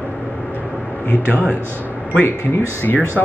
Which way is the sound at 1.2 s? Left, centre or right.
Right.